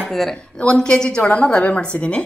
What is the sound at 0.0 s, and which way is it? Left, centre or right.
Speech, centre.